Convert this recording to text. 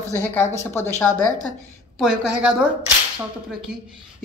Fazer recarga, você pode deixar aberta, põe o carregador, solta por aqui.